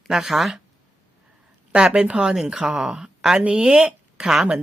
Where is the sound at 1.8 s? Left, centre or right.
Right.